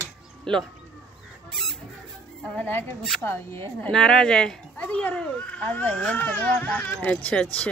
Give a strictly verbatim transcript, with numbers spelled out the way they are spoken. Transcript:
लो। अब के गुस्सा हुई है। नाराज है। अच्छा अच्छा।